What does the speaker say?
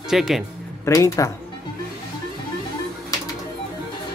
Chequen, 30.